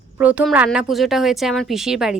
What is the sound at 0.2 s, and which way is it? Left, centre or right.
A woman's voice, centre.